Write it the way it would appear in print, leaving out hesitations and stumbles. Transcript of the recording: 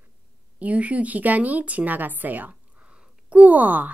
유휴 기간이 지나갔어요. 过。